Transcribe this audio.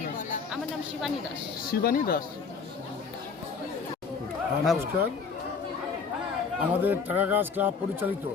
আমার নাম শিবানী দাস। শিবানী দাস। নমস্কার। আমাদের টাকাগাছ ক্লাব পরিচালিত।